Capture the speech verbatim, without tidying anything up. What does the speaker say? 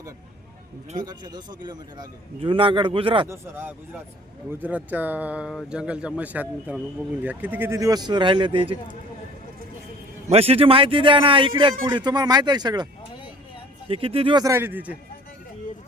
जूनागढ़ से दो सौ किलोमीटर आगे. जुनागड, गुजरात. दो सौ, हाँ, गुजरात से. गुजरातच्या जंगलच्या म्हशी आहेत मित्रांनो, बघून घ्या. किती किती दिवस राहिले त्याचे? म्हशीची माहिती द्या ना इकडे एक पुढे. तुम्हाला माहित आहे का सगळं? हे किती दिवस राहिले तिचे?